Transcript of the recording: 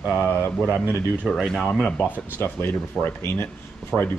What I'm going to do to it right now, I'm going to buff it and stuff later before I paint it, before I do